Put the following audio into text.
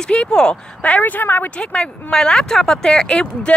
People. But every time I would take my laptop up there,